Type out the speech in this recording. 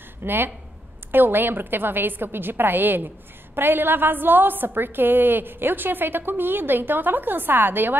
né? Eu lembro que teve uma vez que eu pedi pra ele lavar as louças, porque eu tinha feito a comida, então eu tava cansada. E eu